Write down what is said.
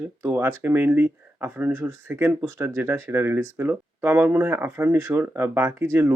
তো আজকে মেইনলি আফরান নিশোর second poster যেটা, সেটা রিলিজ পেলো। তো আমার মনে হয় আফরান নিশোর বাকি যে